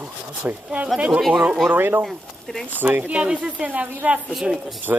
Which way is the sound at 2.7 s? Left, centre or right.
Right.